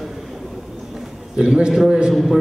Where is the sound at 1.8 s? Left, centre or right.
Right.